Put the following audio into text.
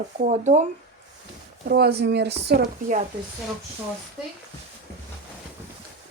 Кодом. Розмір 45-46.